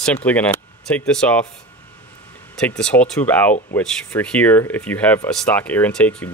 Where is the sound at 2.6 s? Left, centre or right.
Centre.